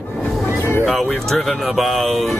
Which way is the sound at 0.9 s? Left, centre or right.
Centre.